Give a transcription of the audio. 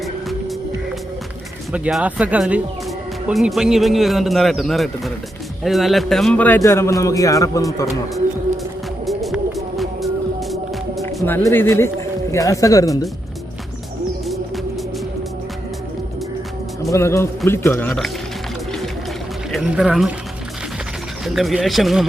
അപ്പോൾ ഗ്യാസൊക്കെ അതിൽ പൊങ്ങി പൊങ്ങി പൊങ്ങി വരുന്നുണ്ട്. നിറയട്ടെ നിറയട്ടെ നിറയട്ടെ. അത് നല്ല ടെമ്പറായിട്ട് വരുമ്പോൾ നമുക്ക് ഈ അടപ്പൊന്ന് തുറന്നു നോക്കാം. നല്ല രീതിയിൽ ഗ്യാസൊക്കെ വരുന്നുണ്ട്. നമുക്ക് നോക്കാം, കുലുക്കി നോക്കാം കേട്ടോ, എന്തരാണ് എന്റെ റിയാക്ഷൻ എന്ന്.